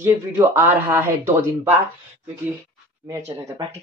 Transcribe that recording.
ये वीडियो आ रहा है 2 दिन बाद, क्योंकि मैं चल रहा था प्रैक्टिस।